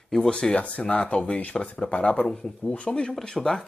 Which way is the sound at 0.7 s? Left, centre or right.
Left.